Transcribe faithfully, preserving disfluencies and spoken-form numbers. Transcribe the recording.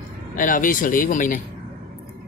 Đây là vi xử lý của mình này.